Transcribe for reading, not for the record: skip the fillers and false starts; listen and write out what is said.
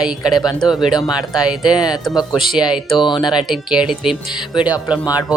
ಈ ಕಡೆ ಬಂದು ವಿಡಿಯೋ ಮಾಡ್ತಾ ಇದ್ದೆ. ತುಂಬ ಖುಷಿ ಆಯಿತು. ಓನರ್ ಆಂಟಿನ ಕೇಳಿದ್ವಿ, ವಿಡಿಯೋ ಅಪ್ಲೋಡ್ ಮಾಡ್ಬೋದು.